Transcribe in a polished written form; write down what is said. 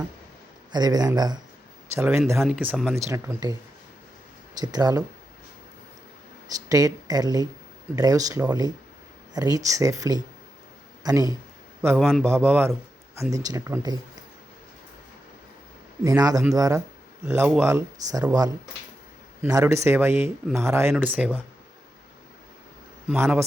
అదేవిధంగా చలవేంద్రానికి సంబంధించినటువంటి చిత్రాలు. Start early, drive slowly, reach safely అని భగవాన్ బాబావారు అందించినటువంటి నినాదం ద్వారా love all serve all, నరుడి సేవయే నారాయణుడి సేవ, మానవ.